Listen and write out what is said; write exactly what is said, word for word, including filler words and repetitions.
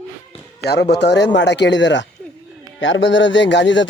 ಯಾರೋ ಬತ್ತವ್ರೇನ್ ಮಾಡಕ್ ಹೇಳಿದಾರ? ಯಾರು ಬಂದಾರಂತೆ ಗಾಂಧಿ ತಾತ?